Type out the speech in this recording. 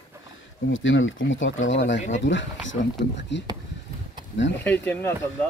Cómo estaba clavada la herradura, ¿se dan cuenta aquí? ¿Vean? Tiene una soldada.